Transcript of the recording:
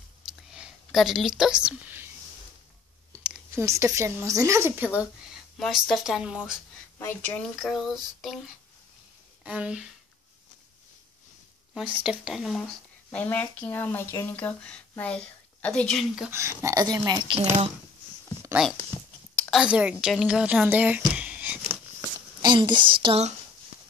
Carlitos. Some stuffed animals, another pillow, more stuffed animals, my Journey Girls thing, more stuffed animals, my American Girl, my Journey Girl, my other Journey Girl, my other American Girl, my other Journey Girl down there, and this doll.